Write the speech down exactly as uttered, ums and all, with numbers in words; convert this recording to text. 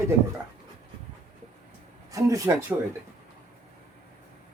돼, 내가. 한두 시간 치워야 돼.